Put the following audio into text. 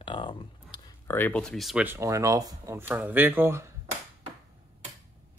Are able to be switched on and off on front of the vehicle.